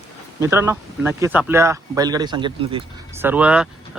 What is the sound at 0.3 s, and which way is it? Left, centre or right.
Speech, centre.